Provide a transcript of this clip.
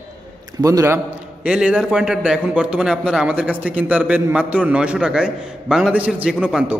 বন্ধুরা, এই লেজার পয়েন্টারটা এখন বর্তমানে আপনারা আমাদের কাছ থেকে কিনতে পারবেন মাত্র 900 টাকায়, বাংলাদেশের যে কোনো প্রান্ত।